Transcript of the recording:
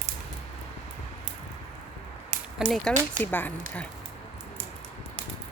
อันนี้กำลังสิบานค่ะ